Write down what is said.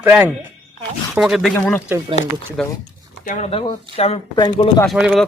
Prank. তোমাকে দেখে মনে হচ্ছে আমি প্র্যাঙ্ক করছি। দেখো ক্যামেরা, দেখো, আমি প্র্যাঙ্ক করলে তো আশেপাশে কোথাও।